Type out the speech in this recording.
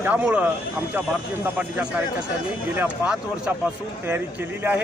त्यामुळं आमच्या भारतीय जनता पार्टीच्या कार्यकर्त्यांनी गेल्या 5 वर्षापासून तयारी केलेली आहे.